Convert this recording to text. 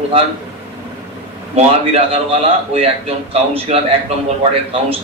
প্রধান মহাবীর আগারওয়ালা ও একজন কাউন্সিলর, 1 নম্বর ওয়ার্ডের কাউন্সিলর।